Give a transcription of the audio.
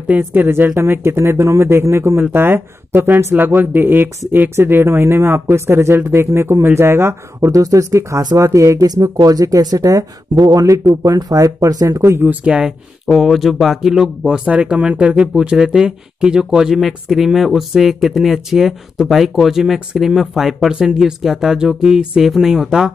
इसके रिजल्ट हमें कितने दिनों में देखने को मिलता है। तो फ्रेंड्स लगभग एक से 1.5 महीने में आपको इसका रिजल्ट देखने को मिल जाएगा। और दोस्तों इसकी खास बात यह है कि इसमें कोजिक एसिड है वो ओनली 2.5% को यूज़ किया है। और जो बाकी लोग बहुत सारे कमेंट करके पूछ रहे थे कि जो कोजिमैक्स क्रीम है उससे कितनी अच्छी है, तो भाई कोजिमैक्स क्रीम में 5% यूज़ किया था जो कि सेफ नहीं होता।